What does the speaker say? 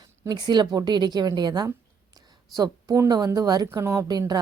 மிக்சியில் போட்டு இடிக்க வேண்டியதான். ஸோ பூண்டை வந்து வறுக்கணும் அப்படின்ற